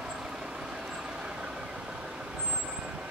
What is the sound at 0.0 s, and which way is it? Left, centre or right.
Vehicle, centre.